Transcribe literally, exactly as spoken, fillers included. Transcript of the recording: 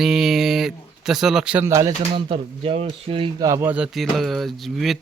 आणि तसं लक्षण झाल्याच्या नंतर ज्यावेळेस शेळी गाभा जाती ल वेत.